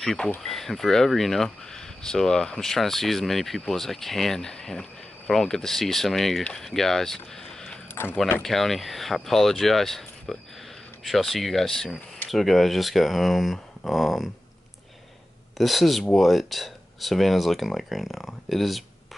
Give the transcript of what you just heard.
People in forever, you know. So I'm just trying to see as many people as I can, and if I don't get to see so many of you guys from Gwinnett County, I apologize, but I'm sure I'll see you guys soon. So guys, just got home. This is what Savannah's looking like right now. It is